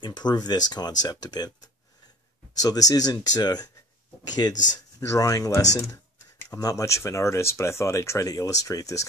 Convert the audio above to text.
improve this concept a bit. So this isn't a kid's drawing lesson. I'm not much of an artist, but I thought I'd try to illustrate this.